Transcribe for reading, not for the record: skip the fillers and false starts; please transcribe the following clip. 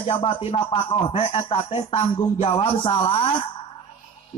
Jabati napakoh teh eta teh tanggung jawab salah.